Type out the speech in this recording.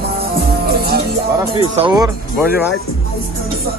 Bora, filho, sabor, bom demais.